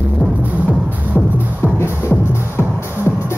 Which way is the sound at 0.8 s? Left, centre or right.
Left.